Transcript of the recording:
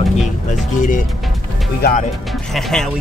Let's get it. We got it. We